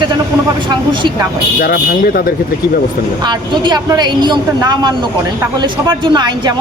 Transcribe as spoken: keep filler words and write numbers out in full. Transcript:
যেন কোনোভাবে সাংঘর্ষিক না হয়। যারা ভাঙবে তাদের ক্ষেত্রে কি ব্যবস্থা নেবেন? আর যদি আপনারা এই নিয়মটা না মান্য করেন, তাহলে সবার জন্য আইন যেমন।